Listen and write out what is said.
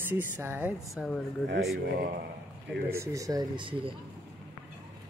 Seaside, so we'll go this way. The seaside is here.